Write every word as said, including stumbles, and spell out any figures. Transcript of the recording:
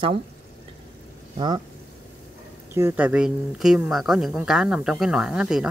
Sống. Đó. Chứ tại vì khi mà có những con cá nằm trong cái noãn thì nó.